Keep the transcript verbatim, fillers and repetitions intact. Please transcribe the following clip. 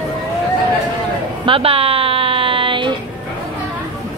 Bye-bye!